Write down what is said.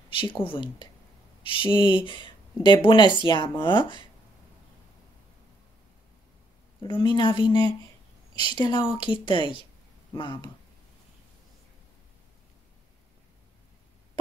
Și cuvânt. Și, de bună seamă, lumina vine și de la ochii tăi, mamă.